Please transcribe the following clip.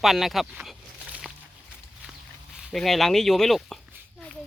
ปั้นนะครับ เป็นไงหลังนี้อยู่ไหมลูก น่าจะ